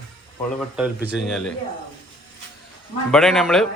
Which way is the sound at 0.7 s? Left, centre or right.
Centre.